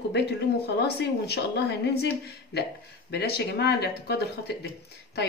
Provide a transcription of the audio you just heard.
كوباية اللوم وخلاصي وان شاء الله هننزل. لا بلاش يا جماعة الاعتقاد الخاطئ ده. طيب.